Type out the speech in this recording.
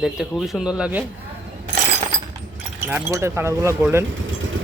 দেখতে খুবই সুন্দর লাগে। নাট বোল্টের কালারগুলো গোল্ডেন।